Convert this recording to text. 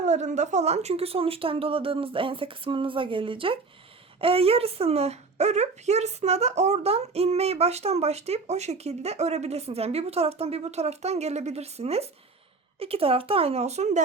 Aralarında falan, çünkü sonuçta hani doladığınızda ense kısmınıza gelecek. Yarısını örüp yarısına da oradan ilmeği baştan başlayıp o şekilde örebilirsiniz. Yani bir bu taraftan bir bu taraftan gelebilirsiniz. İki tarafta aynı olsun.